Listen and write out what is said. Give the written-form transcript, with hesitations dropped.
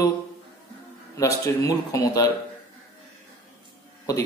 রাষ্ট্রের মূল ক্ষমতার।